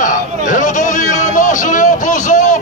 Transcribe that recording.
Evo dodira, može li aplauz za ovo?